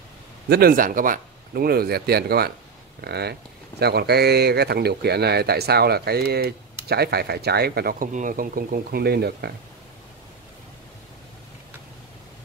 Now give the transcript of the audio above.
Rất đơn giản các bạn, đúng là rẻ tiền các bạn. Đấy. Ra còn cái thằng điều khiển này tại sao là cái trái phải phải trái và nó không lên được.